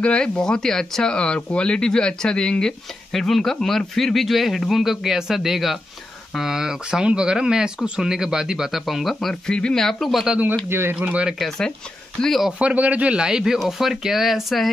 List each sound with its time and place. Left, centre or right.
0.0 s speech: centre
3.1 s speech: centre
9.1 s speech: centre
9.8 s speech: centre
10.7 s speech: right
11.0 s a man's voice: right
12.2 s speech: centre
12.5 s a man's voice: right
13.1 s speech: centre